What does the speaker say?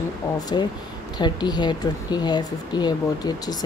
Of है, 30 है, 20 है, 50 है, बहुत ही अच्छी।